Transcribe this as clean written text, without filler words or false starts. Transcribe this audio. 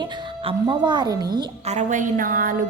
అమ్మవారిని 64.